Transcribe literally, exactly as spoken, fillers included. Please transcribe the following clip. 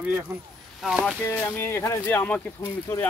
আমি এখন আমাকে আমি এখানে যে আমাকে ফোন করে।